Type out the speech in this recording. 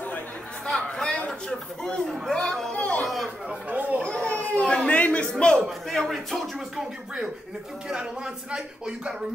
Stop playing with your food, bro. Come on. The name is Mo. They already told you it's gonna get real. And if you get out of line tonight, or you gotta remember.